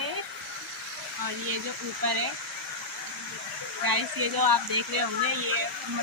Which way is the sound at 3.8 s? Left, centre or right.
Right.